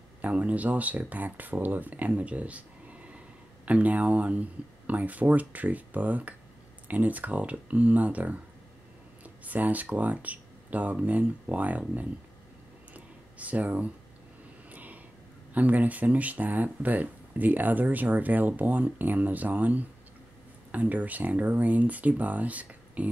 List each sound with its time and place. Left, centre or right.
0.2 s speech: right
12.9 s a sound: right
14.7 s vehicle: right
15.5 s speech: right